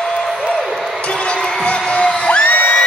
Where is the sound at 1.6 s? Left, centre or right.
Left.